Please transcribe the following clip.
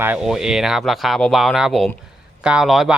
ลาย OA นะครับ ราคาเบาๆนะครับผม 900 บาท